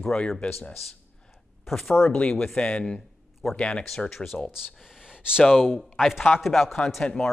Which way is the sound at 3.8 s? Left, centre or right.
Centre.